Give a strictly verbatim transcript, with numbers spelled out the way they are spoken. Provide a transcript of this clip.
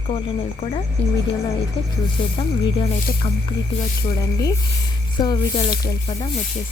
అనేది కూడా ఈ వీడియోలో అయితే చూసేద్దాం. వీడియోని అయితే కంప్లీట్గా చూడండి. సో వీడియోలోకి వెళ్ళిపోదాం. వచ్చేసి.